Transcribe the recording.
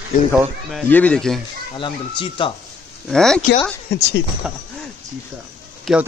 ये दिखाओ, ये भी देखें। अल्हम्दुलिल्लाह। चीता। हैं क्या? चीता, चीता। क्या होता?